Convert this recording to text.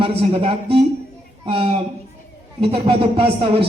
मार्गदर्शन करतात. अगदी मी तर पाहतो 5-6 वर्ष.